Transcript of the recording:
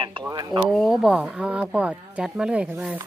ตัวอื่น โอ้ บ่ เอาพ่อจัดมาเลยค่ะว่า